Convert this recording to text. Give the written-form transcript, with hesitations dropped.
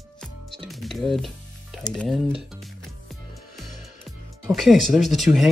He's doing good. Tight end. Okay, so there's the two